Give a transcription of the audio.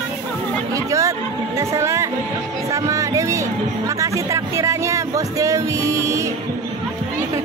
Ijot, Tesela, sama Dewi. Makasih traktirannya, Bos Dewi.